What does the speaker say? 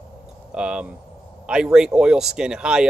I rate oilskin high